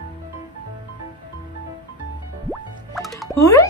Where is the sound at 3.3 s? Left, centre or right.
Centre.